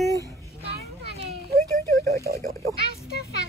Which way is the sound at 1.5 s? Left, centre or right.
Right.